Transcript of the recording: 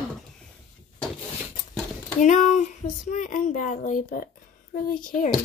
You know, this might end badly, but who really cares?